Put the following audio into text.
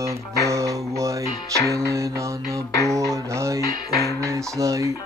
The wife chilling on the board height, and it's like.